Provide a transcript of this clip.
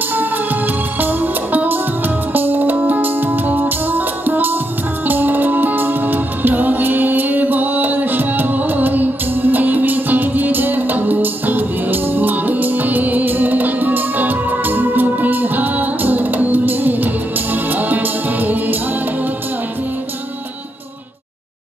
রঙের বর্ষা ওই নেমেছে যে দেখো ফুলে ফুলে, দুটি হাত তুলে আমাকে আরো কাছে।